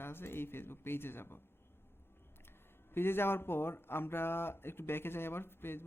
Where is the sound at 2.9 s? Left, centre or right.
Left.